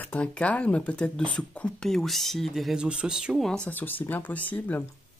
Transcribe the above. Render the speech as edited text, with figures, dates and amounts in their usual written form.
Calme, peut-être de se couper aussi des réseaux sociaux, hein, ça c'est aussi bien possible.